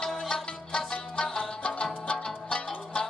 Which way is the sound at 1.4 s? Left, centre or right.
Left.